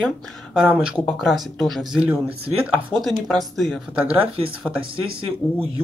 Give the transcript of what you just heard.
Рамочку покрасить тоже в зеленый цвет, а фото непростые. Фотографии с фотосессии у